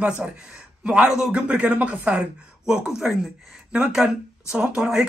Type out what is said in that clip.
Sare mucaaradow, gambarkeena ma khasaarin, waa ku faaidnay nimankan Southampton.